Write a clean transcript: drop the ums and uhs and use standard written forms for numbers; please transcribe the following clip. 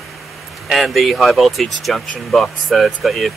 And the high voltage junction box, so it's got your